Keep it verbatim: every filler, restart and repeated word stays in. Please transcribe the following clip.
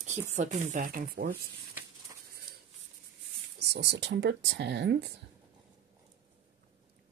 Keep flipping back and forth. So September tenth.